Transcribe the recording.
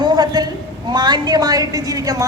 സമൂഹത്തിൽ മാന്യമായിട്ട് ജീവിക്കാം.